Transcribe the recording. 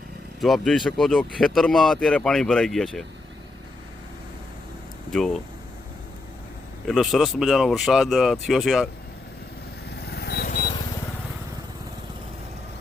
જો આપ જોઈ શકો છો, ખેતરમાં અત્યારે પાણી ભરાઈ ગયા છે. જો એટલો સરસ મજાનો વરસાદ થયો છે.